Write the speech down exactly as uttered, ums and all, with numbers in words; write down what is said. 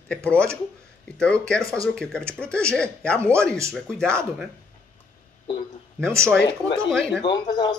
é pródigo, então eu quero fazer o quê? Eu quero te proteger. É amor isso, é cuidado, né? Não só ele, como a tua mãe, né? Vamos fazer uma